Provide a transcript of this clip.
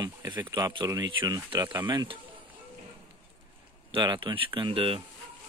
Efectua absolut niciun tratament, doar atunci când